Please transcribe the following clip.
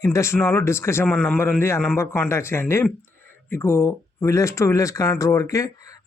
Interest ఉన్న వాళ్ళు description మన నంబర్ ఉంది, ఆ నంబర్ కాంటాక్ట్ చేయండి. మీకు village to village connect రోడ్కి.